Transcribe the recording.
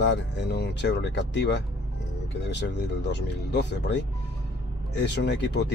En un Chevrolet Captiva, que debe ser del 2012 por ahí. Es un equipo.